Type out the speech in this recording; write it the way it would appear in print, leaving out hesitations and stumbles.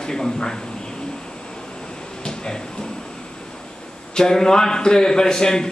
Altri compagni miei. Ecco. C'erano altre, per esempio.